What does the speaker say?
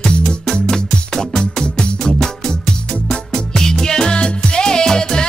You can't say.